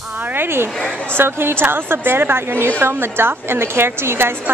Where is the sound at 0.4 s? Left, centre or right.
Right.